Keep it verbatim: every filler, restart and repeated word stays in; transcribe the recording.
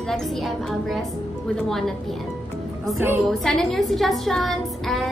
Lexi M. Alvarez with a one at the end. Okay. So send in your suggestions and.